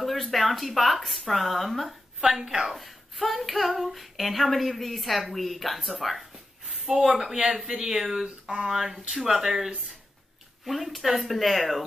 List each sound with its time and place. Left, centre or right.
0.0 s female singing: centre
2.2 s speech: right
2.7 s female singing: centre
5.9 s a sound: centre
7.6 s speech: right
10.6 s female singing: centre